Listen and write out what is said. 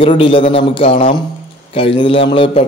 Delay തന്നെ നമുക്ക് കാണാം. കഴിഞ്ഞതിൽ നമ്മൾ.